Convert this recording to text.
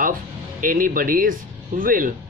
Of anybody's will.